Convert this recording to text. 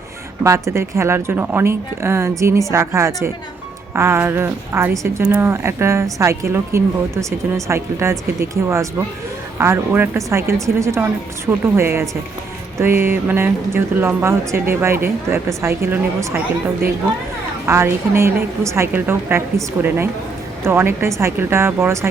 বাচ্চাদের খেলার জন্য অনেক জিনিস রাখা আছে। আর আরিসের জন্য একটা সাইকেলও কিনবো, তো সেজন্য সাইকেলটা আজকে দেখেও আসবো। আর ওর একটা সাইকেল ছিল, সেটা অনেক ছোট হয়ে গেছে, তো মানে যেহেতু লম্বা হচ্ছে day by day, তো একটা সাইকেলও নেবো, সাইকেলটাও দেখবো। আর এখানে এলে একটু সাইকেলটাও প্র্যাকটিস করে নেয়, তো অনেকটাই সাইকেলটা বড়।